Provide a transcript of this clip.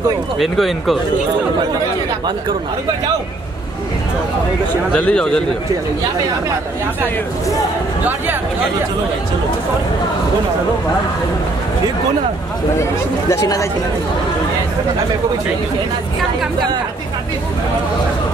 इनको इनको बंद करो ना, जल्दी जाओ जल्दी जाओ। चलो भाई चलो। एक कोण? Come, come, come.